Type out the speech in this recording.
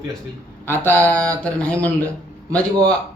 असतील? आता तर नाही म्हणलं म्हणजे बाबा.